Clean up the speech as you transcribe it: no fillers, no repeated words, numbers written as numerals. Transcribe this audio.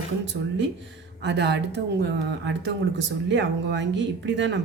இருக்குன்னு சொல்லி அதை அடுத்தவங்களுக்கு சொல்லி அவங்க வாங்கி இப்படி தான் நான்.